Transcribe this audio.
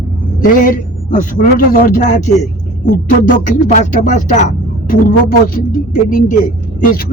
এর 16টা দরজা আছে, উত্তর দক্ষিণ 5টা 5টা, পূর্ব পশ্চিম তিনটে তিনটে। এই।